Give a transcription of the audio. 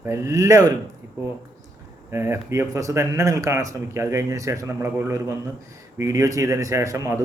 അപ്പോൾ എല്ലാവരും ഇപ്പോൾ FDFS തന്നെ നിങ്ങൾ കാണാൻ ശ്രമിക്കുക. അത് കഴിഞ്ഞതിന് ശേഷം നമ്മളെ പോലുള്ളവർ വന്ന് വീഡിയോ ചെയ്തതിന് ശേഷം അത്.